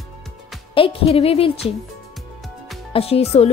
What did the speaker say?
एक हिरवी वेलची अशी सोलून.